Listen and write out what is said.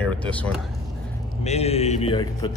Here with this one. Maybe I could put